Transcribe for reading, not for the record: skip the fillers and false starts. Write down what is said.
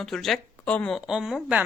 Oturacak? O mu? O mu? Ben.